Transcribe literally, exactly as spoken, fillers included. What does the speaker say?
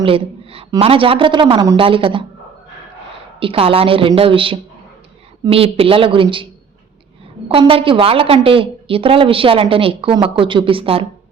లేదు. మన జాగ్రత్తలో మనం ఉండాలి కదా. ఇక అలానే రెండవ విషయం, మీ పిల్లల గురించి. కొందరికి వాళ్ళకంటే ఇతరుల విషయాలంటేనే ఎక్కువ మక్కువ చూపిస్తారు.